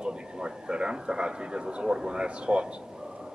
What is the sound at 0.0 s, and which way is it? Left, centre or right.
A man's voice, right.